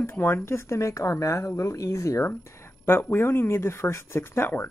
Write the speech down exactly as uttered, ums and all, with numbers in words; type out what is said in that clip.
One, just to make our math a little easier, but we only need the first six networks.